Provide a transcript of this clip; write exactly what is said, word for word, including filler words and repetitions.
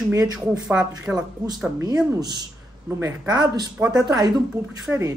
Com o fato de que ela custa menos no mercado, isso pode ter atraído um público diferente.